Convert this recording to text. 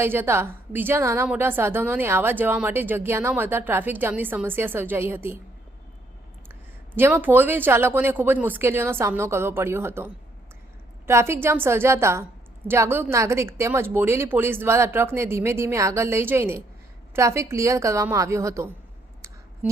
જતા બીજા નાના મોટા સાધનોને આવવા જવા માટે જગ્યા ન મળતા ટ્રાફિક જામની સમસ્યા સર્જાઈ હતી, જેમાં ફોર વ્હીલ ચાલકોને ખૂબ જ મુશ્કેલીઓનો સામનો કરવો પડ્યો હતો. ટ્રાફિક જામ સર્જાતા જાગૃત નાગરિક તેમજ બોડેલી પોલીસ દ્વારા ટ્રકને ધીમે ધીમે આગળ લઈ જઈને ટ્રાફિક ક્લિયર કરવામાં આવ્યો હતો.